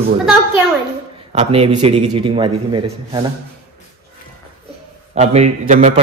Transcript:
बताओ क्या मारी? आपने ABCD की चीटिंग मारी थी मेरे से, है ना? आपने जब मैं।